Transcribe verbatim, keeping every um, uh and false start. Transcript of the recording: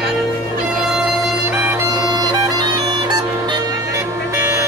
(no speech)